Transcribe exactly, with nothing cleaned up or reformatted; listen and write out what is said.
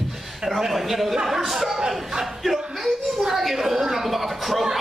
And I'm like, you know, there, there's something, you know, maybe when I get old and I'm about to croak,